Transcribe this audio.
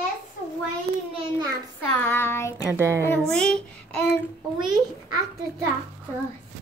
It's raining outside. It is. And we at the doctor's.